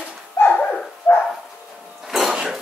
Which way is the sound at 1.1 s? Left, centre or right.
Left.